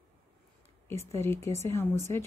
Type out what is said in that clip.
इस तरीके से हम उसे।